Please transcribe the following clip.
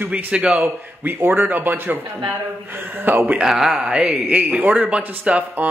2 weeks ago, we ordered a bunch of... About a week ago. Oh, we ordered a bunch of stuff